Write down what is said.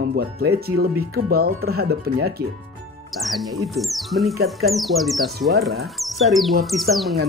Membuat pleci lebih kebal terhadap penyakit. Tak hanya itu, meningkatkan kualitas suara, sari buah pisang mengandung